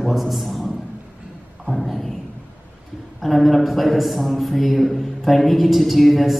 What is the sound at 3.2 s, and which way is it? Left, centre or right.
A man's voice, centre.